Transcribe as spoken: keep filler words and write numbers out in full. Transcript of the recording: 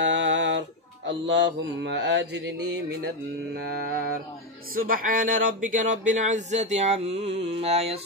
اللهم أجرني من النار. سبحان ربك رب العزة عما يصفون.